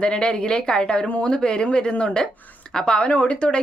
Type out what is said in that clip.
അരികിലേക്കായിട്ട് അവർ 3 പേരും വരുന്നുണ്ട്. അപ്പൊ അവൻ ഓടിത്തുടങ്ങി.